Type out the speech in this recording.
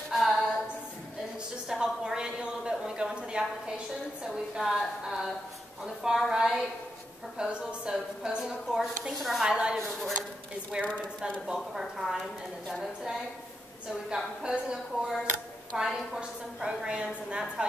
And it's just to help orient you a little bit when we go into the application. So we've got on the far right, proposals. So proposing a course, things that are highlighted is where we're going to spend the bulk of our time in the demo today. So we've got proposing a course, finding courses and programs, and that's how